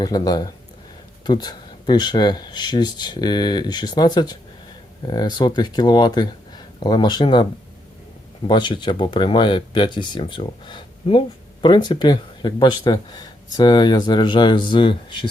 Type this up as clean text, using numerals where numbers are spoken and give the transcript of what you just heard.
Виглядає. Тут пише 6,16 кВт, але машина бачить або приймає 5,7 всього. Ну, в принципі, як бачите, це я заряджаю з